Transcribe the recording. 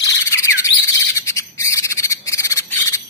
(no speech)